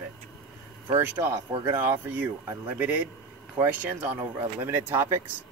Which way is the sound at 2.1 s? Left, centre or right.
Right.